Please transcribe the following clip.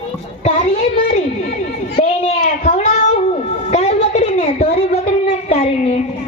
કારીએ મારી. બેને ખવડાવો હું. કાળી બકરીને, ધોરી બકરીને, કારીને.